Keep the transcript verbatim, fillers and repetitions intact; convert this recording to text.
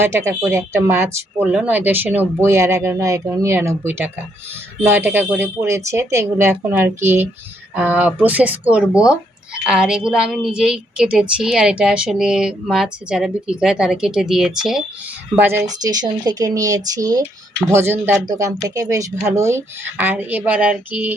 টাকা করে একটা মাছ পড়লো, নয় দশে নব্বই আর এগারো নয় এগারো নিরানব্বই টাকা, নয় টাকা করে পড়েছে। তো এগুলো এখন আর কি প্রসেস করব। আর এগুলো আমি নিজেই কেটেছি, আর এটা আসলে মাছ যারা বিক্রি করে তারা কেটে দিয়েছে। বাজার স্টেশন থেকে নিয়েছি, ভজনদার দোকান থেকে, বেশ ভালোই। আর এবার আর কি।